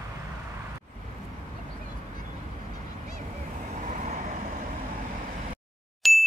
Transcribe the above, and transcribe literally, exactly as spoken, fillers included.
(no speech)